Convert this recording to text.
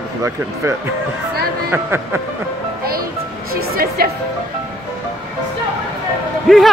Because I couldn't fit. 7, 8. She's just. Yeah.